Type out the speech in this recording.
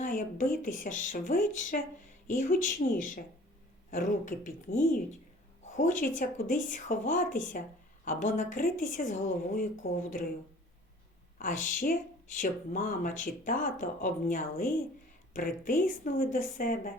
Битися швидше і гучніше. Руки пітніють, хочеться кудись сховатися або накритися з головою ковдрою. А ще, щоб мама чи тато обняли, притиснули до себе.